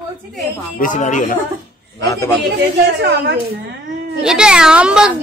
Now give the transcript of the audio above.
বেশি নাড়িও না, এটা।